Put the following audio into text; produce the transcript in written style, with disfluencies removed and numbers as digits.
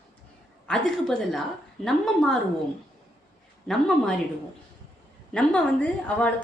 அதுக்கு பதிலாக நம்ம மாறுவோம், நம்ம மாறிடுவோம். நம்ம வந்து அவளுக்கு.